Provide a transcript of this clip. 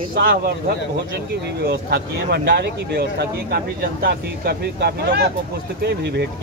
उत्साहवर्धक भोजन की भी व्यवस्था की है, भंडारे की व्यवस्था की है, काफ़ी जनता की, काफ़ी लोगों को पुस्तकें भी भेंट की।